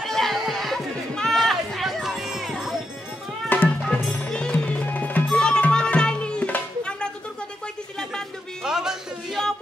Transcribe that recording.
আমরা তো তোর কথা কইতেছিলাম বান্ধবী।